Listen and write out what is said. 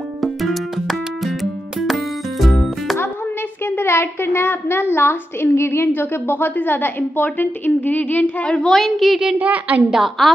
अब हमने इसके अंदर ऐड करना है अपना लास्ट इंग्रेडिएंट, जो कि बहुत ही ज़्यादा इंपॉर्टेंट इंग्रेडिएंट है, और वो इंग्रेडिएंट है अंडा।